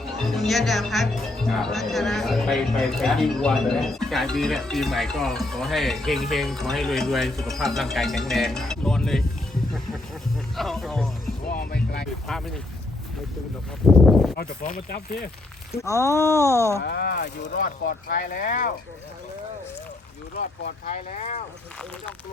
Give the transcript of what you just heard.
คุณยดาพัฒน์พัชระ ไปที่วัวเลยกายดีแหละปีใหม่ก็ขอให้เฮงเฮงๆขอให้รวยรวยๆสุขภาพร่างกายแข็งแรงนอนเลย เอา เอาไปไกล พระไม่นี่ ไม่ตื่นหรอกครับ เอาเจ้าของมาจับที อ๋อ อยู่รอดปลอดภัยแล้ว อยู่รอดปลอดภัยแล้วไม่ต้องกลัว